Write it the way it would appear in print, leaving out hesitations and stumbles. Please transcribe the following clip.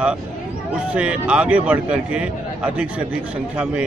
उससे आगे बढ़ करके अधिक से अधिक संख्या में।